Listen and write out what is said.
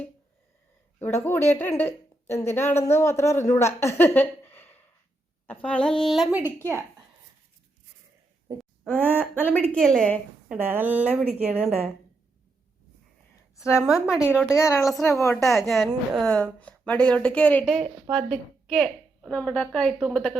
ഇവിടെ കൂടിയിട്ടുണ്ട്, എന്തിനാണെന്ന് മാത്രം അറിഞ്ഞൂടാ. അപ്പം ആളെല്ലാം മിടിക്കുക, നല്ല മിടിക്കല്ലേ കണ്ടാ, നല്ല മിടിക്കുകയാണ് കണ്ടാ. ശ്രമം മടിയിലോട്ട് കയറാനുള്ള ശ്രമം കേട്ടാ. ഞാൻ മടിയിലോട്ട് കയറിയിട്ട് പതുക്കെ നമ്മുടെ കൈത്തുമ്പത്തൊക്കെ.